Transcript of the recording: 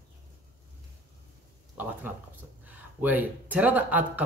20 aad qabsatay. Waayo, tirada aad.